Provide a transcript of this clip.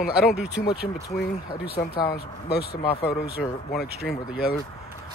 I don't do too much in between. I do sometimes. Most of my photos are one extreme or the other.